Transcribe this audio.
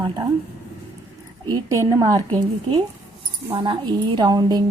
ఈ 10 మార్కింగ్కి మన ఈ రౌండింగ్.